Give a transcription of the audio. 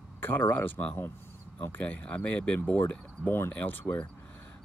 Colorado's my home, okay? I may have been born elsewhere,